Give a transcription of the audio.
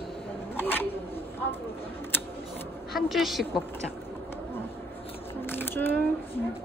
한 줄씩 먹자. 한 줄.